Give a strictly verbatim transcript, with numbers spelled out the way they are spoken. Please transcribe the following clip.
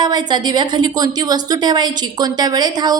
लावायचा, दिव्याखाली कोणती वस्तू ठेवायची, कोणत्या वेळेत हा.